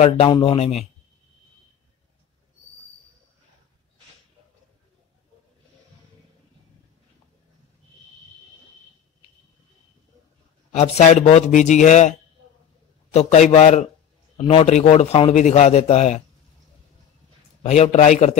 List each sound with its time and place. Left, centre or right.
0.0 s a man's voice: left
10.7 s a man's voice: left
17.6 s a man's voice: left